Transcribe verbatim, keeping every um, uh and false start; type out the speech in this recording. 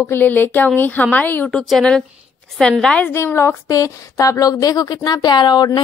के लिए लेके आऊंगी हमारे YouTube channel sunrise dream vlogs पे। तो आप लोग देखो कितना प्यारा ओढ़ना।